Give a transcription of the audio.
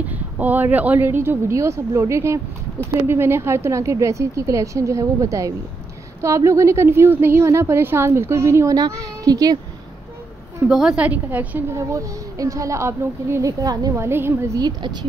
और ऑलरेडी जो videos uploaded हैं उसमें भी मैंने हर तरह के ड्रेसेस की कलेक्शन जो है वो बताई हुई है। तो आप लोगों ने कंफ्यूज नहीं होना, परेशान बिल्कुल भी नहीं होना, ठीक है। बहुत सारी कलेक्शन जो है वो इंशाल्लाह आप लोगों के लिए लेकर आने वाले हैं मज़ीद अच्छी।